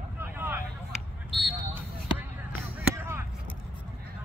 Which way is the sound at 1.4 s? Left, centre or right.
Centre.